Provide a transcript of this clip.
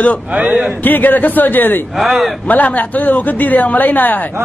Kii Gada ka soo jeeday malaha madaxtooyada wuu ka diidaya malaynayahay.